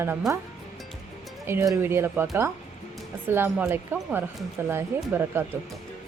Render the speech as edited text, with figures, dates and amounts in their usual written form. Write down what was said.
நம்ம இன்னொரு வீடியோவில் பார்க்கலாம். அஸ்ஸலாமு அலைக்கும் வரஹ்மத்துல்லாஹி வரகாத்துஹு.